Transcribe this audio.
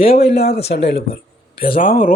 தேவையில்லாத சண்டை இழுப்பார். பேசாமல்.